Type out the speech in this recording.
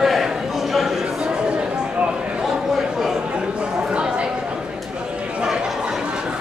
Blue judges. 1 point blue.